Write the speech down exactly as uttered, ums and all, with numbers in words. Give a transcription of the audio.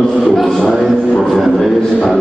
Hugo Sáez, Jorge Andrés,